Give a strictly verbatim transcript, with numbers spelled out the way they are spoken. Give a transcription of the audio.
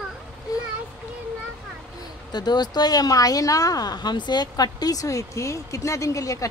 तो दोस्तों ये माही ना हमसे कट्टी हुई थी। कितने दिन के लिए?